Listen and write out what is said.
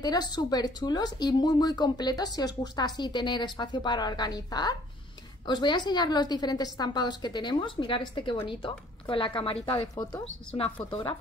Súper chulos y muy muy completos si os gusta así tener espacio para organizar. Os voy a enseñar los diferentes estampados que tenemos. Mirad este qué bonito, con la camarita de fotos, es una fotógrafa.